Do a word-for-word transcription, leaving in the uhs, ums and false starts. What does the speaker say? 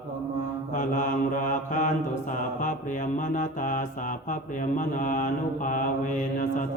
มังคลังราคันตุสัพพเปรียมมนตาสัพพเปรียมมนานุภาเวนัส